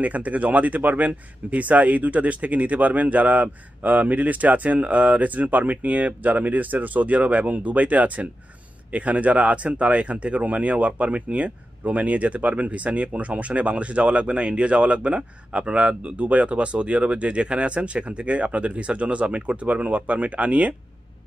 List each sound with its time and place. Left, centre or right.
0.0 s speech: right